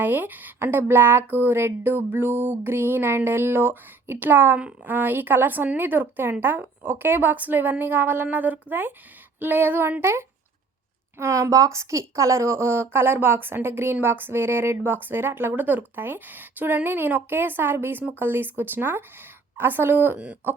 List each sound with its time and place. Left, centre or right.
0.0 s a woman's voice: right
11.2 s a woman's voice: right
20.1 s speech: centre